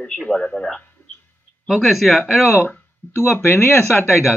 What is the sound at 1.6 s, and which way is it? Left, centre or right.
Speech, centre.